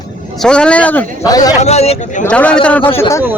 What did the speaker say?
सौदा झाला नाही ना अजून? चालू आहे मित्रांनो, पाहू शकता.